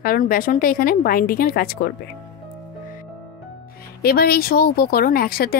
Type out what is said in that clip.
কারণ বেসনটা এখানে বাইন্ডিংয়ের কাজ করবে। এবার এই সব উপকরণ একসাথে